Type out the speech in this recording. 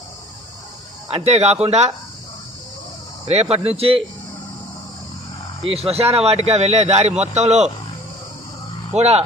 అంతేకాకుండా రేపటి నుంచి ఈ శ్మశాన వాటిక వెళ్ళే దారి మొత్తంలో కూడా.